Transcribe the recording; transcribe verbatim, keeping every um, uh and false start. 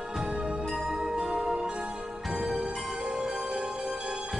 (no speech)